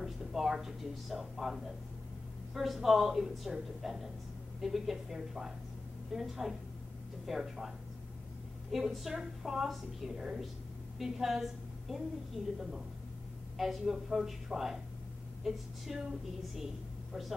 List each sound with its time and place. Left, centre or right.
0.0 s a woman's voice: centre
8.7 s a woman's voice: centre
12.4 s a woman's voice: right
13.6 s a woman's voice: centre